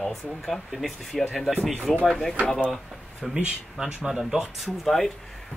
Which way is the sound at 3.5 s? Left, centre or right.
Centre.